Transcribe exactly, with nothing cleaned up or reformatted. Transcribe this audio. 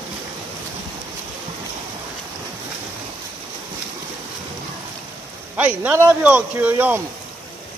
はい、ななびょうきゅうよん。